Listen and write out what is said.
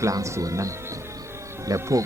กลางสวนนั้น และพวก